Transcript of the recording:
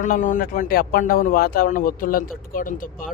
ఉన్నటువంటి up and down వాతావరణ ఒత్తిళ్లను తట్టుకోవడంతో పాటు.